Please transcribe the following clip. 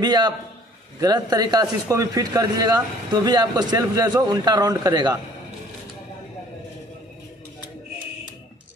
भी आप गलत तरीका से इसको भी फिट कर दीजिएगा तो भी आपको सेल्फ जो है सो उल्टा राउंड करेगा।